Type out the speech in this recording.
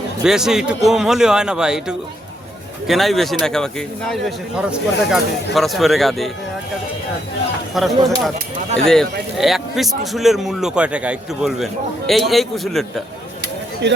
বেশি একটু কম হলে হয় না ভাই, একটু কেনাই বেশি না বাকি? নাই বেশি খরচ করতে গাদি। খরচ করে গাদি। খরচ করতে গাদি। এই যে এক পিস কুশুলের মূল্য কয় টাকা একটু বলবেন? এই কুশুলেরটা। এটা।